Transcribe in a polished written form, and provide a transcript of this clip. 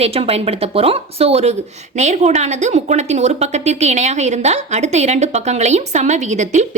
தேற்றம் பயன்படுத்த போகிறோம். ஸோ ஒரு நேர்கோடானது முக்கோணத்தின் ஒரு பக்கத்திற்கு இணையாக இருந்தால் அடுத்த இரண்டு பக்கங்களையும் சம விகிதத்தில்.